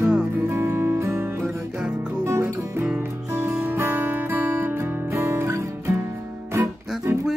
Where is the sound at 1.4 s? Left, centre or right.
Centre.